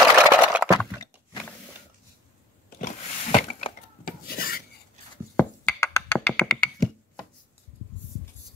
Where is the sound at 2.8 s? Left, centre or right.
Left.